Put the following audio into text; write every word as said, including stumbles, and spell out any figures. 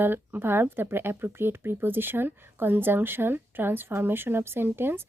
Verb, তারপরে appropriate preposition, conjunction, transformation of sentence.